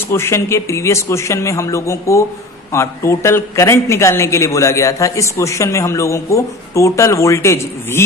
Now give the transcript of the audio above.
Question के previous question में हम लोगों को टोटल करंट निकालने के लिए बोला गया था। इस क्वेश्चन में हम लोगों को total voltage V।